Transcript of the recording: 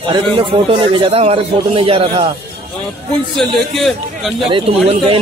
अरे तुमने फोटो नहीं भेजा था, हमारे फोटो नहीं जा रहा था। पुंछ से लेके अरे तुम वन गए।